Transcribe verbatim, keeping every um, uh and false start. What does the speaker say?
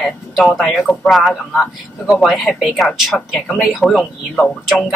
當我戴咗個 bra 咁啦，佢個位係比較出嘅，咁你好容易露中間。